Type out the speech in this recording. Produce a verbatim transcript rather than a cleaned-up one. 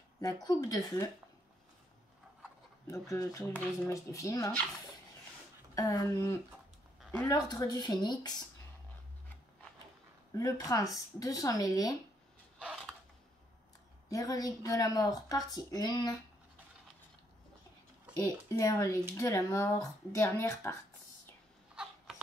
La Coupe de Feu. Donc euh, toutes les images des films. Hein. Euh, L'Ordre du Phénix. Le Prince de Sang Mêlé. Les Reliques de la Mort, partie un. Et les Reliques de la Mort, dernière partie.